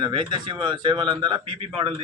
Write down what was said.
వైద్య సేవలు అందాల పీపీ మోడల్.